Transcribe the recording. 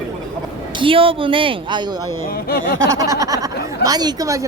기업은행. 아, 이거, 아, 예. 많이 입금하시.